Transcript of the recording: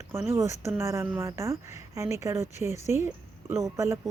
పట్టుకొని వస్తున్నారనమాట. అండ్ ఇక్కడ వచ్చేసి లోపల.